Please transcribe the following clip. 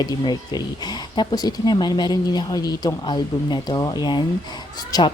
Mercury. Tapos ito naman, meron din ako ditong album na to. Ayan, Chop.